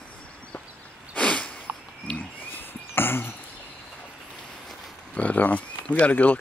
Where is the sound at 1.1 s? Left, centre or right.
Left.